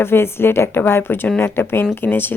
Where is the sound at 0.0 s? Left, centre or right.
Left.